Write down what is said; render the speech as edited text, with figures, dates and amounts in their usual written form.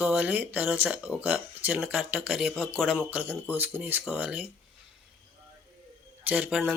తర్వాత ఒక చిన్న కట్ట కరివేపాకు కూడా ముక్కల కింద కోసుకుని వేసుకోవాలి. సరిపడినంత.